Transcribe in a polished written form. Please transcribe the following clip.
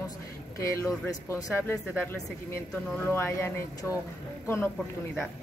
Que los responsables de darle seguimiento no lo hayan hecho con oportunidad.